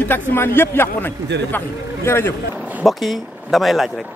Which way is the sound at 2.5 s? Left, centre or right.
Right.